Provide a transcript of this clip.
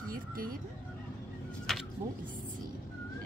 Hier geben. Wo ist sie?